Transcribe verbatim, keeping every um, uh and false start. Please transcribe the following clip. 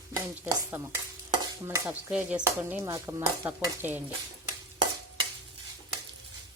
మేము చేస్తాము. మమ్మల్ని సబ్స్క్రైబ్ చేసుకోండి, మాకు మాకు సపోర్ట్ చేయండి.